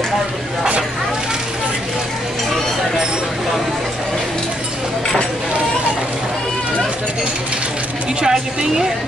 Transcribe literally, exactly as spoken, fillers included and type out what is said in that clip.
You tried your thing yet?